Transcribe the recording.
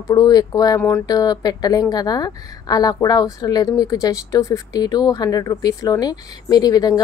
ఇప్పుడు ఎక్కువ అమౌంట్ పెట్టలేం కదా, అలా కూడా అవసరం లేదు. మీకు జస్ట్ 50 to 100 రూపీస్లోనే మీరు ఈ విధంగా.